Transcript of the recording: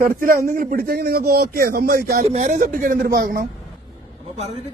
സെർച്ചിൽ എന്തെങ്കിലും പിടിച്ചെങ്കിൽ നിങ്ങൾക്ക് okay, സമ്മതിക്കാം. Marriage certificate എന്തിനു പാക്കണം?